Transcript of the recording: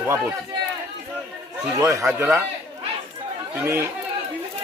সভাপতি সুজয় হাজরা, তিনি।